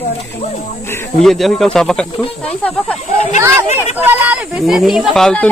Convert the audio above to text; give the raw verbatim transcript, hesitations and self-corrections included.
Miya jauh kam sabakat ku. Faltu.